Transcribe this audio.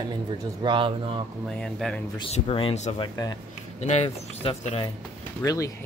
Batman vs. Robin, Aquaman, Batman vs. Superman, stuff like that. Then I have stuff that I really hate.